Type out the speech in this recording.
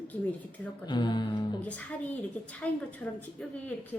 느낌이 이렇게 들었거든요. 거기 살이 이렇게 차인 것처럼 여기 이렇게.